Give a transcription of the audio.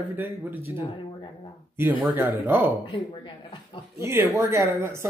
Every day? What did you do? No, I didn't work out at all. You didn't work out at all? I didn't work out at all. You didn't work out at all. So